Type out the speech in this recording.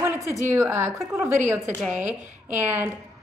I wanted to do a quick little video today and